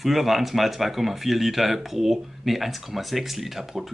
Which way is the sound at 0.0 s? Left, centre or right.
Centre.